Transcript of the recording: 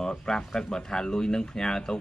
ប្រាប់គាត់បើថាលុយនឹងផ្ញើទៅ។